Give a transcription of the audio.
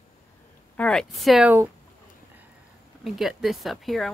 All right, so let me get this up here. I